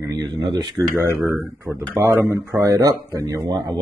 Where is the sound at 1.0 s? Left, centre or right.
Right.